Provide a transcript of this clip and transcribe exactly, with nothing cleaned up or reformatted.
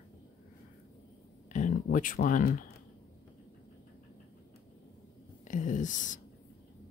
And which one is